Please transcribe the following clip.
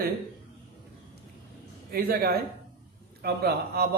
এই জায়গায় আমরা আবার।